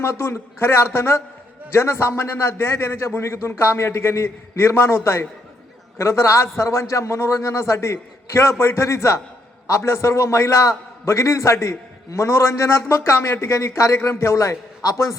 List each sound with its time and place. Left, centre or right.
0.0 s a man's voice: left